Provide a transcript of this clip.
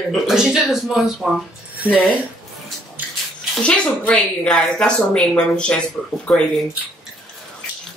Because she took the smallest one. No. The shades of gravy, guys. That's what I mean when we shades of gravy.